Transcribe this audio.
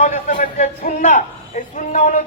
ইসলামের যে সুন্নাহ, এই সুন্নাহ অনুযায়ী।